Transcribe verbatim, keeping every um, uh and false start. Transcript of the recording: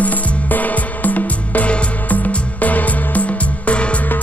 (no speech)